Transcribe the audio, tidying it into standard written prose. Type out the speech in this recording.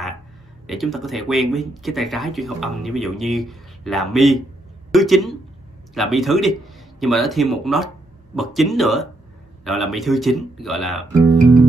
Để chúng ta có thể quen với cái tay trái chuyển hợp âm, như ví dụ như là mi thứ 9 là mi thứ đi, nhưng mà nó thêm một nốt bậc 9 nữa gọi là mi thứ 9, gọi là.